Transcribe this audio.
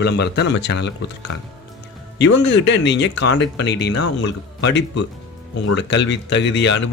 விளம்பரத்தை நம்ம சேனலில் கொடுத்துருக்காங்க. இவங்ககிட்ட நீங்கள் காண்டாக்ட் பண்ணிக்கிட்டீங்கன்னா உங்களுக்கு படிப்பு, உங்களோட கல்வி தகுதி, அனுபவம்.